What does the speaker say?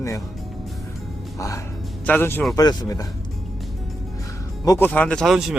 네요. 아, 자존심을 버렸습니다. 먹고 사는데 자존심이.